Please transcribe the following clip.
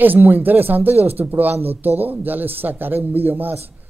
Es muy interesante, yo lo estoy probando todo, ya les sacaré un vídeo más.